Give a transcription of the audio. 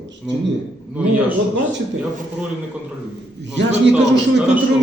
Чи ні? Ну, я ж от бачите? Я прокурорів не контролюю. Ну, Я ж не кажу, що ви хорошо.